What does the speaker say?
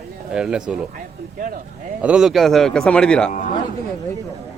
ಎರಡನೇ ಸೋಲು. ಅದರಲ್ಲೂ ಕೆಲಸ ಮಾಡಿದ್ದೀರಾ? ಮಾಡಿದ್ದೀನಿ ರೈತರು.